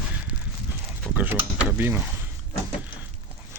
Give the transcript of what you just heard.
Покажу вам кабіну.